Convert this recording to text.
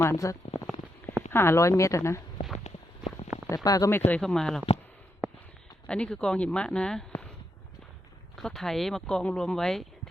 มาณสัก500 เมตรอะนะ แต่ป้าก็ไม่เคยเข้ามาหรอก อันนี้คือกองหิมะนะ เขาไถมากองรวมไว้